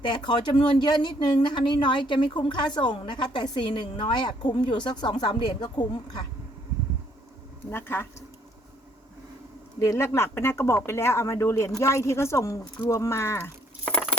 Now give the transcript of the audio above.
แต่ขอจำนวนเยอะนิดนึงนะคะน้อยๆจะไม่คุ้มค่าส่งนะคะ แต่41น้อยอ่ะคุ้มอยู่สัก2-3เหรียญก็คุ้มค่ะ นะคะ เหรียญหลักๆป้านาก็บอกไปแล้วเอามาดูเหรียญย่อยที่เขาส่งรวมมา